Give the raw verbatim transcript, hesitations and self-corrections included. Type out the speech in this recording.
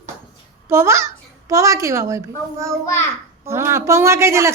પૌવા. પૌવા કેવા હોય ભાઈ? પૌવા. હા, પૌવા કઈ દે.